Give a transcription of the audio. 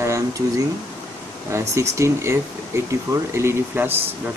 I am choosing 16F84 LED flash.